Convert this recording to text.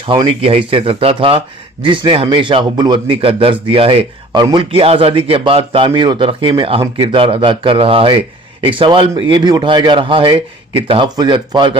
छावनी की हैसियत रखता था, जिसने हमेशा हुब्बुल वतनी का दर्स दिया है और मुल्क की आज़ादी के बाद तामीर और तरक्की में अहम किरदार अदा कर रहा है। एक सवाल ये भी उठाया जा रहा है कि तहफ़्फ़ुज़ अतफ़ाल का।